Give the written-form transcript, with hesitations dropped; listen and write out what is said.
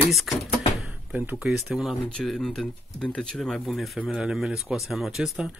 Risc, pentru că este una dintre cele mai bune femele ale mele scoase anul acesta.